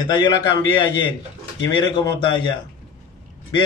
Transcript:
Esta yo la cambié ayer y miren cómo está ya.